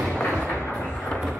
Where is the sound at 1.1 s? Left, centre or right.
Centre.